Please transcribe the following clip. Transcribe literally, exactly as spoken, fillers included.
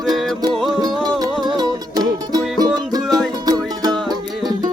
রে মন, তুই বন্ধু আই কইরা গেলি।